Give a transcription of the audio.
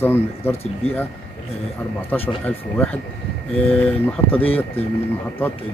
إدارة البيئة 14001. المحطة ديت من المحطات.